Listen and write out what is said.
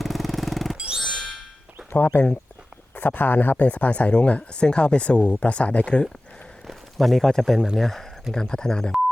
เพราะว่าเป็น สะพานนะครับ เป็นสะพานสายรุ้งอ่ะซึ่งเข้าไปสู่ปราสาทไดกรึ วันนี้ก็จะเป็นแบบเนี้ยเป็นการพัฒนาแบบ